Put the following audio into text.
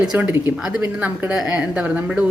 കളിച്ചുകൊണ്ടിരിക്കും. അത് പിന്നെ നമുക്കിടെ എന്താ പറയുക, നമ്മുടെ.